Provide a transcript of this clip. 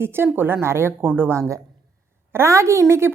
கிச்சனுக்குள்ளே நிறைய கொண்டு வாங்க. ராகி இன்றைக்கி.